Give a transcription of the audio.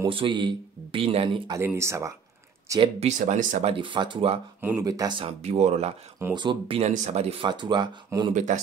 Muso ye 43, cɛ 33 de fatura minnu bɛ taa san 60 la, muso 43 de fatura minnu bɛ taa.